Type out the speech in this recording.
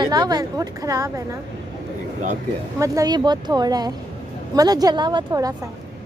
जला हुआ है, वो खराब है ना? खराब क्या है? मतलब ये बहुत थोड़ा है, मतलब जला हुआ थोड़ा सा है।